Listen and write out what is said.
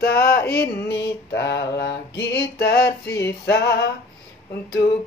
Ini tak lagi tersisa untuk.